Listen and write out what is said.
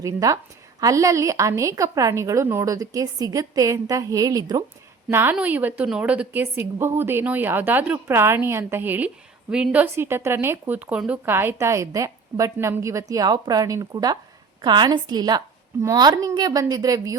ಅಲ್ಲಲ್ಲಿ ಅನೇಕ ಪ್ರಾಣಿಗಳು ನೋಡೋದಕ್ಕೆ ಸಿಗುತ್ತೆ ಅಂತ ಹೇಳಿದ್ರು. ನಾನು ಇವತ್ತು ನೋಡೋದಕ್ಕೆ ಸಿಗಬಹುದೇನೋ ಯಾವುದಾದ್ರೂ ಪ್ರಾಣಿ ಅಂತ ಹೇಳಿ ವಿಂಡೋ ಸೀಟ್ ಹತ್ರನೇ ಕೂತ್ಕೊಂಡು ಕಾಯ್ತಾ ಇದ್ದೆ. ಬಟ್ ನಮ್ಗೆ ಇವತ್ತು ಯಾವ ಪ್ರಾಣಿನೂ ಕೂಡ ಕಾಣಿಸ್ಲಿಲ್ಲ. ಮಾರ್ನಿಂಗೇ ಬಂದಿದ್ರೆ ವ್ಯೂ.